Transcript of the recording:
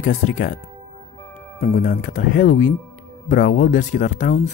Serikat. Penggunaan kata Halloween berawal dari sekitar tahun